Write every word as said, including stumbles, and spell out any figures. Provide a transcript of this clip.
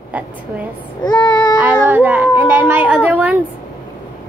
That twist. I love that. And then my other ones.